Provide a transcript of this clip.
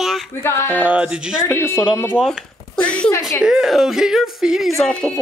We got Did you just put your foot on the vlog? 30 seconds. Ew, get your feeties off the